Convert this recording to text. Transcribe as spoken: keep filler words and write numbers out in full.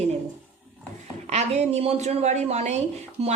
নেব। আগে নিমন্ত্রণ বাড়ি মানেই।